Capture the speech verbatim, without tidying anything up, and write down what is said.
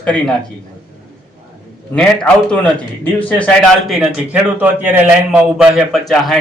કરી નાખી. નેટ આવતું નથી, દિવસે સાઈડ હાલતી નથી. ખેડૂતો અત્યારે લાઈનમાં ઊભા છે પચાસ સાઠ.